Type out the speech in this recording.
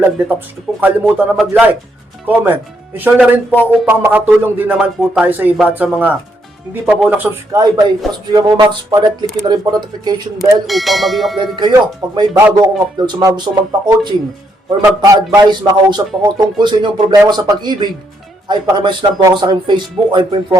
Vlog dito. Tapos huwag pong kalimutan na mag-like, comment, and share na rin po upang makatulong din naman po tayo sa iba at sa mga hindi pa po nakasubscribe ay pasubscribe po Max para click nyo na rin po notification bell upang maging updated kayo pag may bago akong upload. Sa mga gustong magpa-coaching or magpa-advise, makausap ako tungkol sa inyong problema sa pag-ibig, ay pakimessage lang po ako sa aking Facebook ay po yung